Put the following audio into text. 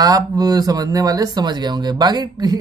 आप समझने वाले समझ गए होंगे। बाकी।